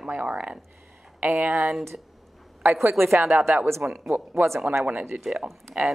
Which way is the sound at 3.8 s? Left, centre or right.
Centre.